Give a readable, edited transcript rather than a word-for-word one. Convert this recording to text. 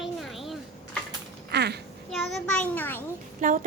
ไหนอะ อ่ะ เราจะไปไหน เรา